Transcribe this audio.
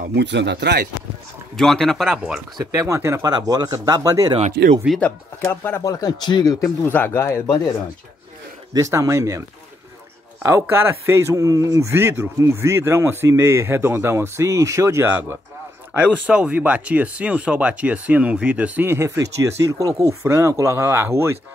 Muitos anos atrás, de uma antena parabólica. Você pega uma antena parabólica da Bandeirante. Eu vi aquela parabólica antiga, do tempo do Zagaia, Bandeirante. Desse tamanho mesmo. Aí o cara fez um vidro, um vidrão assim, meio redondão assim, encheu de água. Aí o sol batia assim, o sol batia assim, num vidro assim, refletia assim, ele colocou o frango, colocou o arroz.